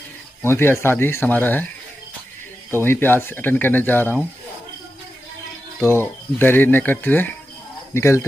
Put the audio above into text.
वहीं पे आज शादी समारोह है, तो वहीं पे आज अटेंड करने जा रहा हूँ। तो देरी नहीं करते हुए निकलते।